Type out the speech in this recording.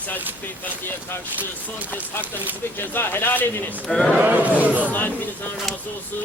Selçuk Beyefendi'ye karşı son kez haklarınızı bir kez daha helal ediniz. Allah hepinizden razı olsun.